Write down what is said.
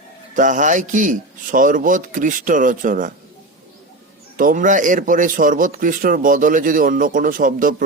তাহাই কি সর্বোৎকৃষ্ট রচনা। তোমরা এরপরে সর্বোৎকৃষ্টর বদলে যদি অন্য কোনো শব্দ।